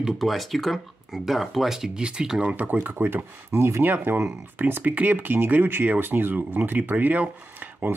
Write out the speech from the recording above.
Пластика. Да, пластик действительно, он такой какой-то невнятный, он, в принципе, крепкий, не горючий, я его снизу внутри проверял. Он,